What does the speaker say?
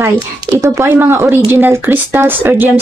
Ito po ay mga original crystals or gems.